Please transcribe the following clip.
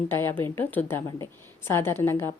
ఉంటాయి. అవేంటో చూద్దామండి. సాధారణంగా.